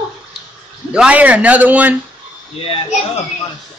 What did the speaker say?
Do I hear another one? Yeah. Yes, it is.